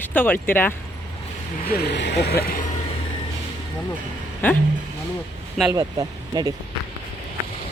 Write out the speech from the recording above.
ಎಷ್ಟು ತಗೊಳ್ತೀರಾ ಒಬ್ಬರೇ? ಹಾಂ, 40 ನಡಿ.